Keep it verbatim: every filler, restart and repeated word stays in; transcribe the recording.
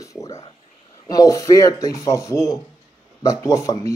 For orar. Uma oferta em favor da tua família.